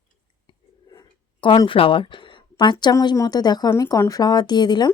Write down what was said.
Cornflour 5 চামচ মতো দেখো আমি কর্নফ্লাওয়ার দিয়ে দিলাম।